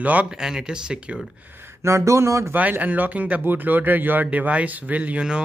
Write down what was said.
Locked and it is secured. Now do note, while unlocking the bootloader, your device will,